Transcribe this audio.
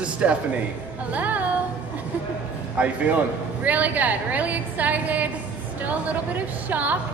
Is Stephanie. Hello. How you feeling? Really good, really excited. Still a little bit of shock.